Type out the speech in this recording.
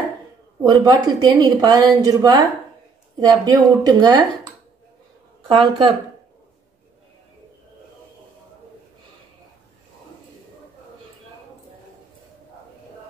ஒரு பாட்டில் தேன், இது 15 ரூபாய். இதை அப்படியே ஊட்டுங்க. 1/4 கப்.